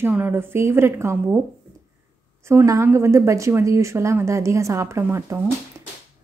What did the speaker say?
அவனோட favourite combo. So நாங்கள் வந்து பஜ்ஜி வந்து யூஸ்வலாக வந்து அதிகம் சாப்பிட மாட்டோம்.